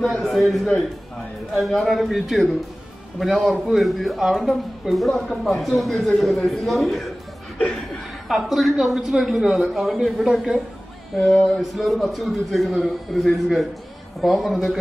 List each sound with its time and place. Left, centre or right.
0.0 s a man's voice: centre
7.5 s chuckle: centre
8.3 s a man's voice: centre
11.1 s a man's voice: centre